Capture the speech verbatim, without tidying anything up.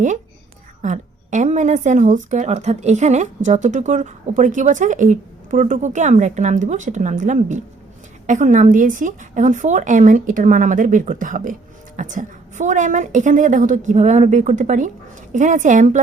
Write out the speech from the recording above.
A R M minus N whole square, অর্থাৎ এখানে যতটুকুর উপরে কিউব আছে এই পুরোটুকুকে আমরা একটা নাম দিব, সেটা নাম দিলাম বি। এখন নাম দিয়েছি, এখন four M N এটার মান আমাদের বের করতে হবে। আচ্ছা, four M N এখান থেকে দেখো তো কীভাবে আমরা বের করতে পারি। এখানে আছে এম প্লাস।